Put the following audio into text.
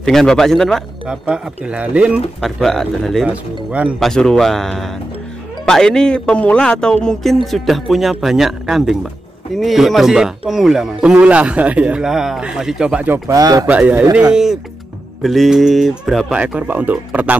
Dengan Bapak sinten, Pak? Bapak Abdul Halim. Bapak Abdul Halim. Pasuruan. Pasuruan. Pak, ini pemula atau mungkin sudah punya banyak kambing, Pak? Ini masih domba. Pemula, Mas. Pemula ya. Pemula, masih coba-coba. Coba ya. Ini beli berapa ekor, Pak, untuk pertama?